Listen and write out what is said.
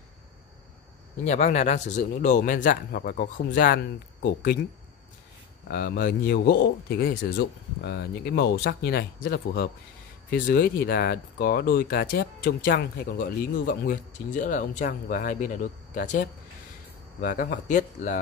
Những nhà bác nào đang sử dụng những đồ men dạn hoặc là có không gian cổ kính mà nhiều gỗ thì có thể sử dụng những cái màu sắc như này rất là phù hợp. Phía dưới thì là có đôi cá chép trông trăng hay còn gọi Lý Ngư Vọng Nguyệt, chính giữa là ông trăng và hai bên là đôi cá chép. Và các họa tiết là.